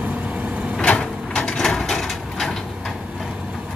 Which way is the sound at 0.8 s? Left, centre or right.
Left.